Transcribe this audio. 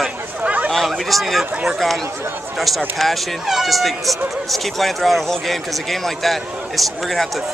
We just need to work on just our passion. Just keep playing throughout our whole game, because a game like that, we're going to have to